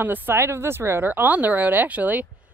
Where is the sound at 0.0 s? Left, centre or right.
Right.